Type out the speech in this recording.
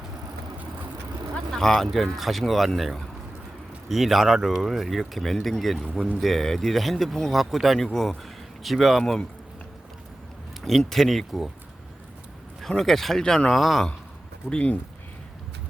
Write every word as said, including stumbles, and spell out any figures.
다 이제 가신 것 같네요. 이 나라를 이렇게 만든 게 누군데? 니들 핸드폰 갖고 다니고 집에 가면 인터넷 있고 편하게 살잖아. 우린.